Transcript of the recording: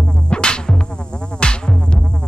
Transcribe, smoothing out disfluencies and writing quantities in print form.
(no speech)